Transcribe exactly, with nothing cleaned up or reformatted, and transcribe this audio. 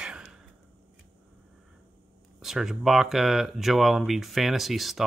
Serge Ibaka, Joel Embiid Fantasy Star.